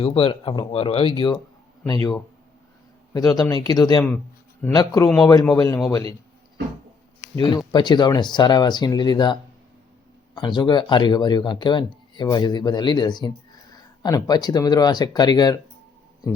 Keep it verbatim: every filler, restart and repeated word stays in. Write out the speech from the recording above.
ઉપર આપણો વારો આવી ગયો. અને જુઓ મિત્રો, તમને કીધું તેમ નકરું મોબાઈલ, મોબાઈલ ને મોબાઈલ જ જોયું. પછી તો આપણે સારા એવા સીન લઈ લીધા અને શું કહેવાય, આર્યો બાર્યો કાંઈક કહેવાય ને, એવા સુધી બધા લઈ લીધા સીન. અને પછી તો મિત્રો આ છે કારીગર.